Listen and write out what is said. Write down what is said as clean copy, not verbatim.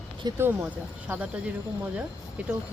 খেতেও মজা, সাদাটা যেরকম মজা এটাও।